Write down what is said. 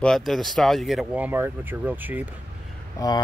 But they're the style you get at Walmart, which are real cheap.